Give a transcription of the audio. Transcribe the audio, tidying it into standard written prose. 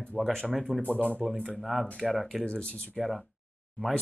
O agachamento unipodal no plano inclinado, que era aquele exercício que era mais